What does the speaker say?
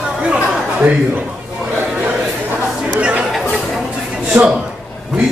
There you go. So, we